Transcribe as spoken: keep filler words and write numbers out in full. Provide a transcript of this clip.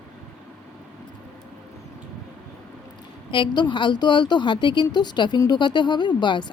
একদম আলতো আলতো হাতে কিন্তু স্টাফিং ঢোকাতে হবে, বাস।